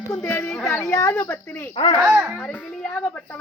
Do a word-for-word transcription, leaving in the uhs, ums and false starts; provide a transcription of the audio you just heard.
தேவிக்கு அழியாத பத்தினி, அருகிலியாகப்பட்டவன்.